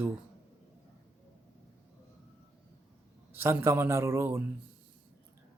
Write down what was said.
Saan ka man naroroon.